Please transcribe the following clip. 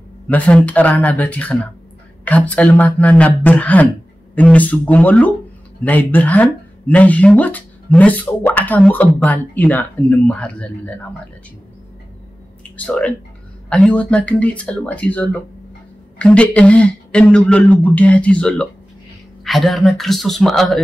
መፈንጠራና በቲኽና ካብ ጸልማትና ናብ ብርሃን እንስጉመሉ ናይ ብርሃን ናይ ህይወት መጸዋዕታ ምቕባል ኢና እንመሃር ዘለና ማለት እዩ። ኣስተውዕል፣ ኣብ ህይወትና ክንደይ ጸልማት እዩ ዘሎ፣ ክንደይ እህ እንብለሉ ጉዳያት እዩ ዘሎ። ሓዳርና ክርስቶስ።